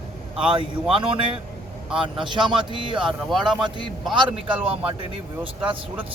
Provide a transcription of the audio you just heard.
આ યુવાનોને આ નશામાંથી, આ રવાડામાંથી બહાર નીકાળવા માટેની વ્યવસ્થા સુરત.